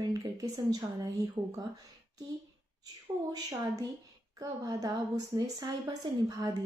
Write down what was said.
करके समझाना ही होगा कि जो शादी का वादा उसने साहिबा से निभा दिया।